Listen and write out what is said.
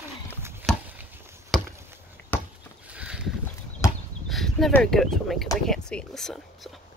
I'm not very good at filming because I can't see in the sun, so.